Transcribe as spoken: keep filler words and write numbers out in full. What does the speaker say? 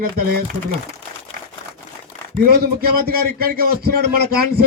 తెలియజేసుకుంటున్నా. ఈరోజు ముఖ్యమంత్రి గారు ఇక్కడికే వస్తున్నాడు మన కాన్స్టిట్యూన్సీ.